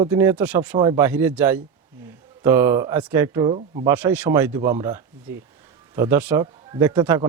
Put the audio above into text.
প্রতিনিয়ত সবসময় বাহিরে যাই, তো আজকে একটু বাসায় সময় দিব আমরা। জি। তো দর্শক দেখতে থাকুন।